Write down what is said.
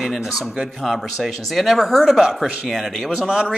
Into some good conversations. He had never heard about Christianity. It was an